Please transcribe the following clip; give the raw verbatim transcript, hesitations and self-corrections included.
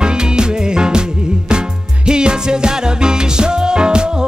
Be ready. Yes, you gotta be sure.